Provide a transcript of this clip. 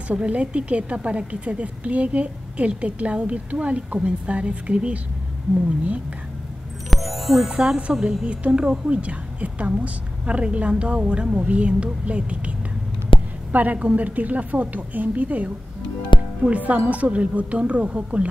Sobre la etiqueta para que se despliegue el teclado virtual y comenzar a escribir muñeca. Pulsar sobre el visto en rojo y ya estamos arreglando ahora moviendo la etiqueta. Para convertir la foto en video, pulsamos sobre el botón rojo con la